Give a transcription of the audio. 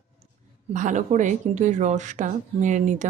ভালো করে কিন্তু এই রসটা মেরে নিতে।